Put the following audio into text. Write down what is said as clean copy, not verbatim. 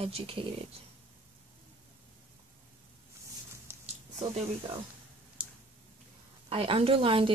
Educated. So there we go. I underlined